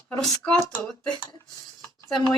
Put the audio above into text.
розкатувати. Це моє.